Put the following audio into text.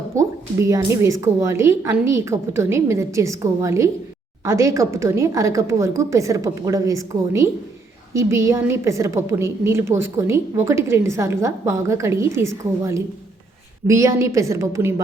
Cup బియ్యాన్ని వేసుకోవాలి. అన్నీ ఈ కప్పుతోనే మెజర్ చేసుకోవాలి. అదే కప్పుతోనే అరకప్పు వరకు పెసరపప్పు కూడా వేసుకొని ఈ బియ్యాన్ని పెసరపప్పుని నీళ్ళు పోసుకొని 1కి 2 సార్లుగా బాగా కడిగి తీసుకోవాలి. బియ్యాన్ని పెసరపప్పుని.